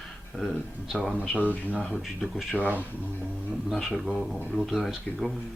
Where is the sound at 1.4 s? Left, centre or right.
Left.